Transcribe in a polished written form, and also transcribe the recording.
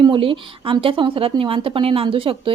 मुली आमच्या संसारात निवांतपणे नांदू शकतोय.